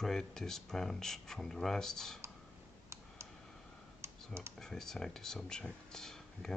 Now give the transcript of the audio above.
Separate this branch from the rest. So if I select this object again.